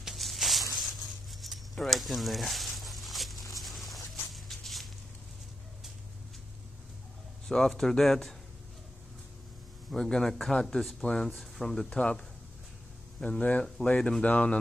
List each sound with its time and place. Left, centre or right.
0.0 s a sound: centre
7.4 s speech: centre
9.8 s speech: centre
11.9 s speech: centre
13.4 s speech: left